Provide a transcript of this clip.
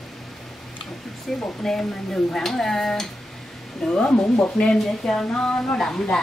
Một chút xíu bột nêm, đường khoảng nửa muỗng bột nêm để cho nó đậm đà.